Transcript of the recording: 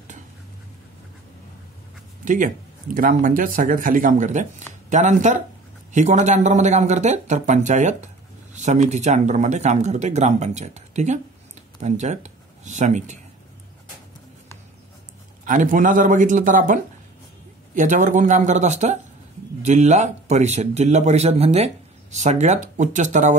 ठीक आहे, ग्रामपंचायत सगळ्यात खाली काम करते. त्यानंतर ही कोणाच्या अंडरमध्ये काम करते? तर पंचायत समितीच्या अंडरमध्ये काम करते ग्रामपंचायत. ठीक आहे, पंचायत समिती. आणि पुन्हा जर बघितलं तर आपण याच्यावर कोण काम करत असतं? जिल्हा परिषद. जिल्हा परिषद म्हणजे सगळ्यात उच्च स्तरावर.